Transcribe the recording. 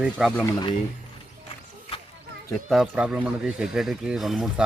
Problem ఉన్నది, చెత్త problem ఉన్నది. సెక్రటరీకి 2-3 సార్లు.